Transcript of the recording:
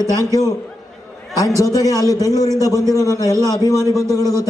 Thank you. And ಜೊತೆಗೆ ಅಲ್ಲಿ ಬೆಂಗಳೂರಿಂದ ಬಂದಿರೋ ನನ್ನ ಎಲ್ಲ ಅಭಿಮಾನಿ ಬಂಧುಗಳಿಗೂ.